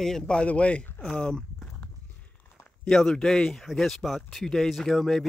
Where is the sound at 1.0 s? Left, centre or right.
Centre.